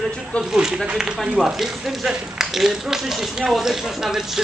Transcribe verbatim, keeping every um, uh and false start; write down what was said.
Leciutko z górki, tak będzie pani łatwiej. Z tym, że y, proszę się śmiało odetchnąć nawet trzy.